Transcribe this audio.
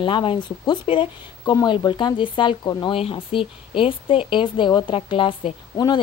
Lava en su cúspide como el volcán de Izalco. No es así, este es de otra clase, uno de